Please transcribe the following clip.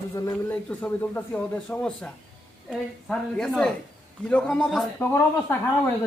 দুজনে মিলে একটু ছবি তুলতাছি, ওদের সমস্যা। এই স্যারের ঠিক আছে, কিরকম অবস্থা? তোর অবস্থা খারাপ হয়ে।